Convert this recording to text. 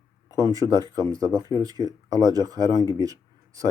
Komşu dakikamızda bakıyoruz ki alacak herhangi bir sayı.